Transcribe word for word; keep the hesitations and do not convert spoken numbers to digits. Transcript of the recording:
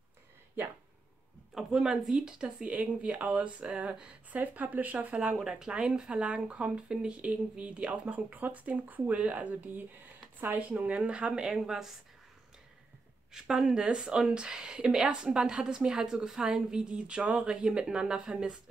Ja, obwohl man sieht, dass sie irgendwie aus äh, Self-Publisher-Verlagen oder kleinen Verlagen kommt, finde ich irgendwie die Aufmachung trotzdem cool. Also die Zeichnungen haben irgendwas Spannendes und im ersten Band hat es mir halt so gefallen, wie die Genre hier miteinander vermischt.